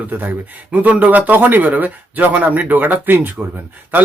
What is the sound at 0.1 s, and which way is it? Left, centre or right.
Speech, right.